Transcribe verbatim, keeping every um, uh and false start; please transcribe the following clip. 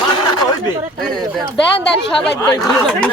দেন দেন সবাই দেন।